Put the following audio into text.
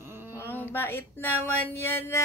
Ang bait naman yan.